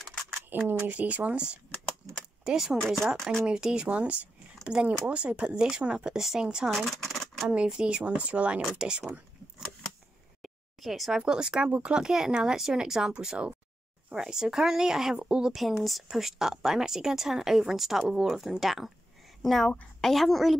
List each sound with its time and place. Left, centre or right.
0.0 s a sound: centre
0.8 s speech: right
2.4 s speech: centre
3.4 s speech: centre
6.7 s speech: centre
7.7 s speech: centre
10.4 s speech: centre
15.5 s speech: centre